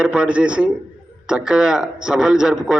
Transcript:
ఏర్పాటు చేసి చక్కగా సభలు జరుపుకోవడం.